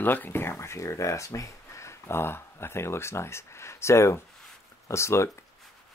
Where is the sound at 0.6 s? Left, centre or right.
Left.